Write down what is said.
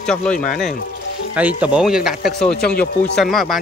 ចុះលុយហ្មងទេហើយដំបូងយើងដាក់ទឹកសូចុងយកពូជសិនមកបាន។